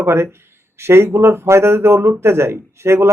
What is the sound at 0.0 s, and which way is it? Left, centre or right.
Speech, right.